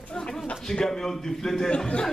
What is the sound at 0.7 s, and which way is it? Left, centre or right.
A man's voice, centre.